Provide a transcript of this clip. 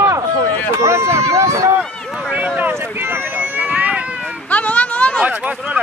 Vamos, vamos, vamos.